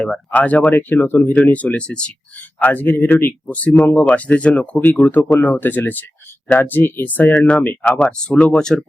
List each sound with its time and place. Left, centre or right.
0.0 s speech: centre
0.3 s speech: left